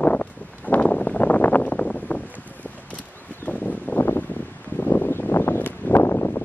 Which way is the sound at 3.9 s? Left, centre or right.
Left.